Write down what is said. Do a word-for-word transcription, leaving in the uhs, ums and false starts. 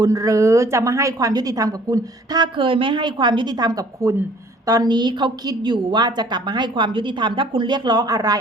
หรือจะมาให้ความยุติธรรมกับคุณ ถ้าเคยไม่ให้ความยุติธรรมกับคุณ ตอนนี้เขาคิดอยู่ว่าจะกลับมาให้ความยุติธรรม ถ้าคุณเรียกร้องอะไร